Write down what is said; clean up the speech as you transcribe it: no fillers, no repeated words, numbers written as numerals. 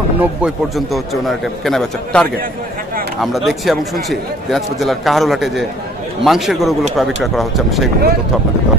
90 পর্যন্ত হচ্ছে ওনার এটা কেনা বেচার টার্গেট। আমরা দেখছি এবং শুনছি দিনাজপুর জেলার কাহারোলহাটে যে মাংসের গরুগুলো ক্রয় বিক্রয় করা হচ্ছে, আমরা সেইগুলো তথ্য আপনাদের দেওয়ার।